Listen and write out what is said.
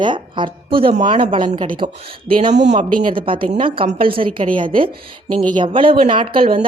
அற்புதமான பலன் கிடைக்கும். தினமும் அப்படிங்கிறது பார்த்திங்கன்னா கம்பல்சரி கிடையாது. நீங்கள் எவ்வளவு நாட்கள் வந்து